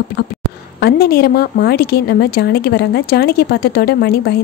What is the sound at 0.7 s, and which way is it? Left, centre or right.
A woman's voice, left.